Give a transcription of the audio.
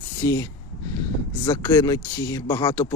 Ці закинуті багато.